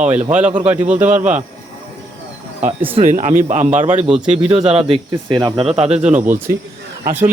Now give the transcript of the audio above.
ভয়েল অক্ষর কয়টি বলতে পারবা? স্টুডেন্ট, আমি বারবারই বলছি, এই ভিডিও যারা দেখতেছেন আপনারা তাদের জন্য বলছি, আসলে।